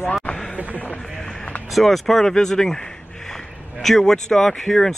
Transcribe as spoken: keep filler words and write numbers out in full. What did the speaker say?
So as part of visiting GeoWoodstock here in